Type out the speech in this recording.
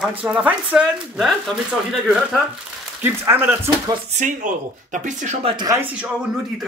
Feinsten aller Feinsten, ne? Damit es auch jeder gehört hat. Gibt's einmal dazu, kostet 10 Euro. Da bist du schon bei 30 Euro nur die